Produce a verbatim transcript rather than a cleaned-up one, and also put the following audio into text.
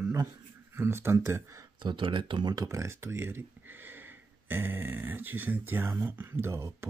Nonostante sono stato a letto molto presto ieri. E ci sentiamo dopo.